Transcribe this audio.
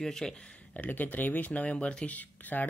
છે, એટલે કે 23 નવેમ્બરથી.